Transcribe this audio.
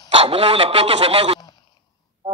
Bongo na poto vraiment.